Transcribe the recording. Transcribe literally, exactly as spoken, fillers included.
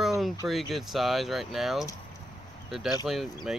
Grown pretty good size right now. They're definitely making.